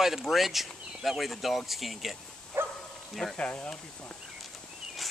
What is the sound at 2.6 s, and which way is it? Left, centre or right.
Bow-wow, right.